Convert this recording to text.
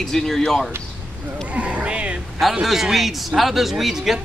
In your yard. Amen. How do those weeds get